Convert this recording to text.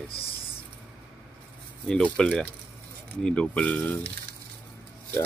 Ini double ya. Ini double.